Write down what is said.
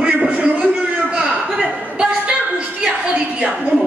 Hori pasen ordaindu dio eta. Bebe, bazter guztia jo ditia. Bueno,